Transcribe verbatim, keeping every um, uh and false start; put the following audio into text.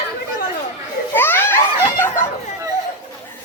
বলো।